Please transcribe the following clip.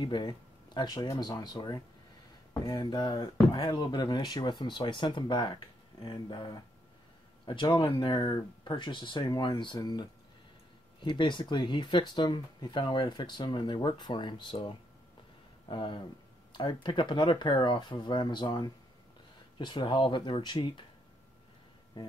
eBay, actually Amazon, sorry. And I had a little bit of an issue with them, so I sent them back. And a gentleman there purchased the same ones, and he fixed them. He found a way to fix them, and they worked for him. So I picked up another pair off of Amazon just for the hell of it. They were cheap.